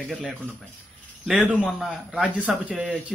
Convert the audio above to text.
దగ్గర లేకుండా పోయింది. లేదు మొన్న రాజ్యసభ.